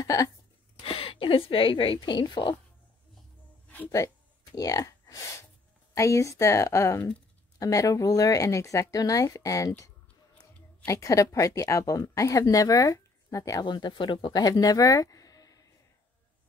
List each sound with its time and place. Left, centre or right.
0.0 s speech: left
1.1 s a woman's voice: left
3.6 s a sound: left
4.6 s a woman's voice: left
10.9 s speech: left
13.7 s speech: left
14.4 s speech: left